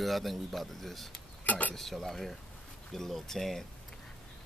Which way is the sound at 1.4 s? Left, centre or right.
Left.